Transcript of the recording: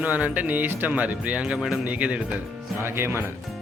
అని అంటే నీ ఇష్టం మరి. ప్రియాంక మేడం నీకే తిడుతుంది, మాకేమన్నది.